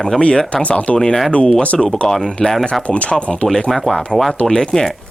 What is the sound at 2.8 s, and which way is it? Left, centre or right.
Speech, left.